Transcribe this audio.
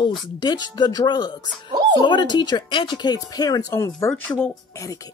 Ditch the drugs. Ooh. Florida teacher educates parents on virtual etiquette.